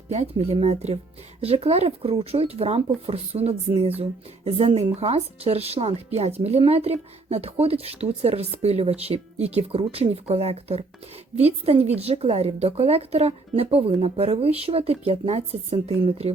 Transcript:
5 мм. Жиклери вкручують в рампу форсунок знизу. За ним газ через шланг 5 мм надходить в штуцер розпилювачі, які вкручені в колектор. Відстань від жиклерів до колектора не повинна перевищувати 15 см.